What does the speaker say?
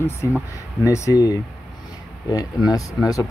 Em cima nessa.